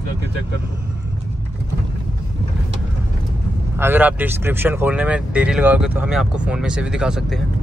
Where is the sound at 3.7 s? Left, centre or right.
Centre.